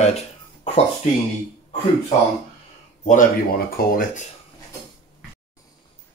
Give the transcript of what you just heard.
Crostini, crouton, whatever you want to call it.